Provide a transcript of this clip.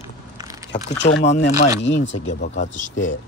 100兆万年前に隕石が爆発して。